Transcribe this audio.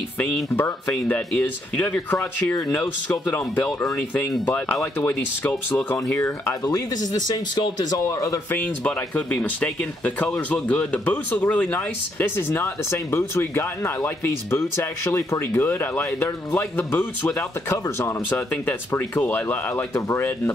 Fiend, Burnt Fiend that is. You do have your crotch here, no sculpted on belt or anything, but I like the way these sculpts look on here. I believe this is the same sculpt as all our other Fiends, but I could be mistaken. The colors look good. The boots look really nice. This is not the same boots we've gotten. I like these boots actually pretty good. They're like the boots without the covers on them, so I think that's pretty cool. I like the red and the